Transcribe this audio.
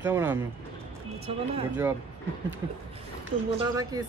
अच्छा बना हमें। अच्छा बना। Good job. तुम बोला था कि।